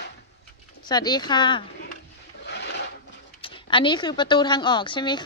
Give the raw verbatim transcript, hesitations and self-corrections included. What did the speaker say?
สวัสดีค่ะ อันนี้คือประตูทางออกใช่ไหมคะ?